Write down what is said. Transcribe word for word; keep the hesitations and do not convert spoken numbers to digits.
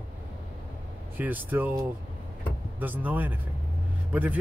He still doesn't know anything. But if you